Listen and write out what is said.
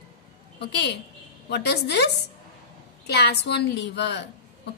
Okay, what is this? Class 1 lever.